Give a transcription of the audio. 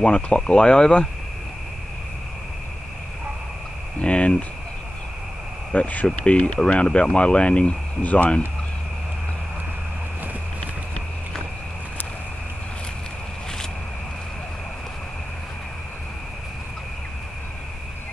1 o'clock layover, and that should be around about my landing zone.